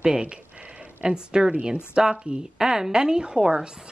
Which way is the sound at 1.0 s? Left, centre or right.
Right.